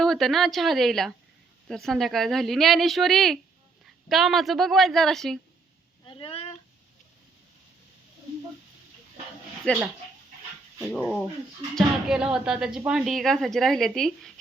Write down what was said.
होतं ना चहा द्यायला, तर संध्याकाळ झाली. ज्ञानेश्वरी, कामाचं बघवाय जराशी. चला. अयो, चहा केला होता, त्याची भांडी घासायची राहिली ती.